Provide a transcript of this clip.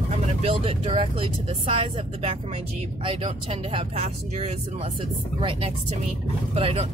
I'm going to build it directly to the size of the back of my Jeep. I don't tend to have passengers unless it's right next to me, but I don't